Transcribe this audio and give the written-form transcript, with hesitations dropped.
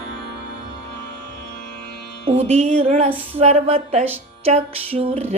उदीर्णः सर्वतश्चक्षुर।